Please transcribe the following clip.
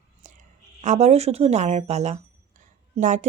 আবারও শুধু নাড়ার পালা। নাড়তে।